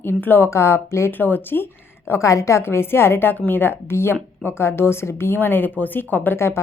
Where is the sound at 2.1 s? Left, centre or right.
Left.